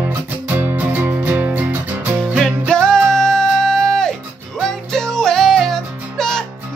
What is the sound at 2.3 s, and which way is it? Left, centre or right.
Music, centre.